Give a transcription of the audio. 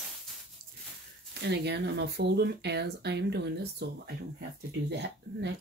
And again, I'm going to fold them as I am doing this so I don't have to do that next.